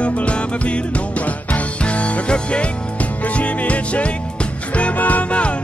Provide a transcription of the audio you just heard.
Well, I'm feeling alright. The cupcake, shimmy and shake, blew my mind.